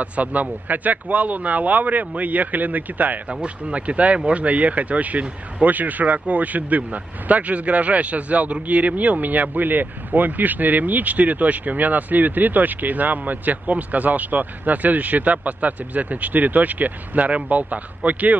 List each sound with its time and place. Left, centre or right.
0.0 s speech: right
3.3 s speech: right